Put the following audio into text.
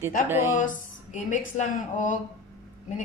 Tapos, i-mix lang og.